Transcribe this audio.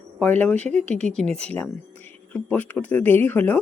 পয়লা বৈশাখে কী কী কিনেছিলাম। একটু পোস্ট করতে দেরি হলো।